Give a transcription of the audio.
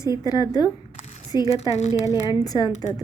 ಈ ಥರದ್ದು ಸಿಗತ್ತೆ ಅಂಗಡಿಯಲ್ಲಿ ಅಂಟ್ಸೋಂಥದ್ದು.